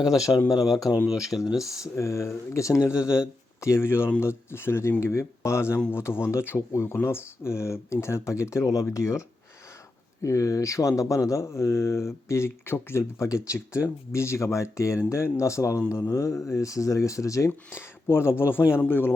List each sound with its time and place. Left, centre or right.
0.0 s speech: centre
1.5 s speech: left
2.9 s speech: centre
3.6 s speech: left
10.2 s speech: left
13.2 s speech: left
17.7 s speech: left